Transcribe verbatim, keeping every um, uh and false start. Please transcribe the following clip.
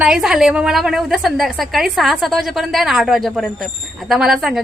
नाही झाले. मग मला म्हणे उद्या संध्या सकाळी सहा सात वाजेपर्यंत आहे ना आठ वाजेपर्यंत. आता मला सांगा.